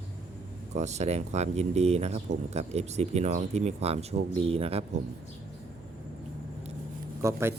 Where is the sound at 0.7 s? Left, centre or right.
Right.